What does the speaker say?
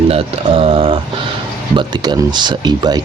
Not batikan sa e-bike.